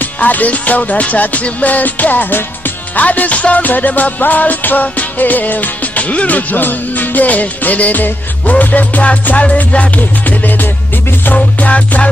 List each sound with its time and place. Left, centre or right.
0.0 s music: left